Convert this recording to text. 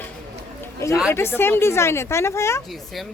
এটা সেম ডিজাইনে, তাই না ভাইয়া? জি, সেম।